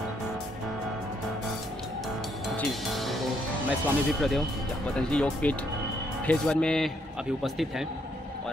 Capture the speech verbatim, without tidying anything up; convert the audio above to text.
जी, तो मैं स्वामी विप्रदेव यह पतंजलि योगपीठ फेज वन में अभी उपस्थित हैं। और।